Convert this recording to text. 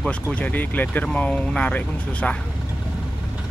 Bosku, jadi glider mau narik pun susah.